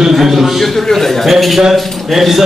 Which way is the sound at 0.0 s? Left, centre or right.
Centre.